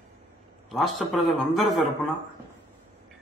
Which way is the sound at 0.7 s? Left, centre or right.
Centre.